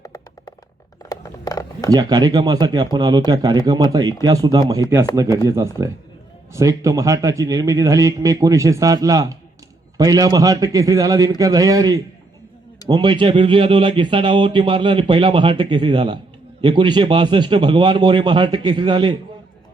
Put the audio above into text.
ज्या कार्यक्रमासाठी आपण आलो त्या कार्यक्रमाचा इतिहास सुद्धा माहिती असणं गरजेचं असतंय. संयुक्त महाराष्ट्राची निर्मिती झाली 1 मे 1960ला. पहिला महाराष्ट्र केसरी झाला दिनकर दह्यारी. मुंबईच्या बिरजू यादवला गिस्सा डावावरती मारलं आणि पहिला महाराष्ट्र केसरी झाला. 1962 भगवान मोरे महाराष्ट्र केसरी झाले.